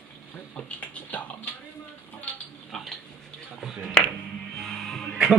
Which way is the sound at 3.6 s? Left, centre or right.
Centre.